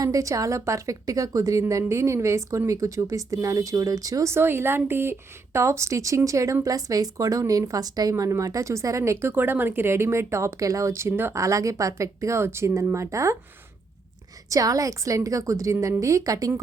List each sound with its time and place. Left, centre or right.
0.0 s a woman's voice: right
8.1 s speech: right
9.3 s speech: right
14.5 s a woman's voice: right